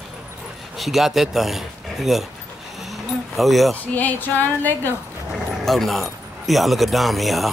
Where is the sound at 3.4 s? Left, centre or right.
Centre.